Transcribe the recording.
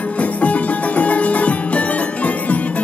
(no speech)